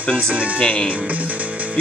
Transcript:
Weapons in the game.